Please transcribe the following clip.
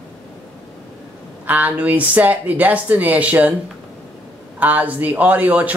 And we set the destination as the audio